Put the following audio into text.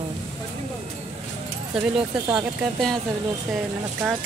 सभी लोग से स्वागत करते हैं, सभी लोग से नमस्कार।